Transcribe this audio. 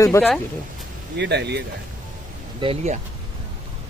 बस। ये डहलिया का है। डहलिया।